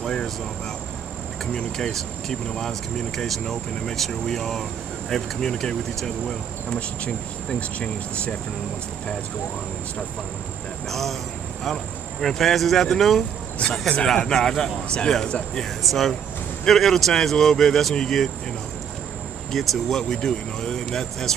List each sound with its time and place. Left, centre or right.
0.0 s a sound: centre
1.5 s speech: centre
10.9 s speech: centre
19.5 s speech: centre